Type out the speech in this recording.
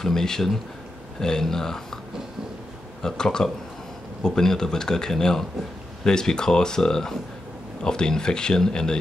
Inflammation and a clog up opening of the vertical canal. That is because of the infection and the